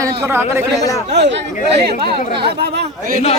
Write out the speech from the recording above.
ನಿಂತ್ಕೊಳ್ರ ಆ ಕಡೆ ಈ ಕಡೆ.